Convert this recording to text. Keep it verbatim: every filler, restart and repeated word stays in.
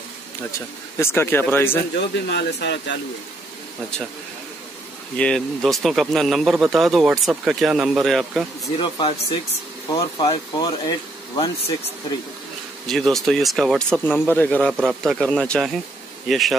अच्छा, इसका क्या प्राइस है? जो भी माल है सारा चालू है। अच्छा, ये दोस्तों का अपना नंबर बता दो, व्हाट्सअप का क्या नंबर है आपका? Zero five six four five four eight one six three. जी दोस्तों, ये इसका व्हाट्सअप नंबर है, अगर आप राब्ता करना चाहें। ये।